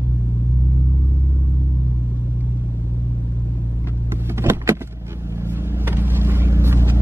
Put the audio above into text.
(no speech)